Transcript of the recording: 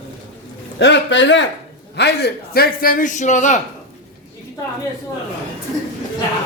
Evet beyler. Haydi 83 liradan. İki tanesi var.